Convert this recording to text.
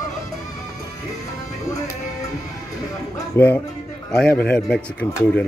Well, I haven't had Mexican food in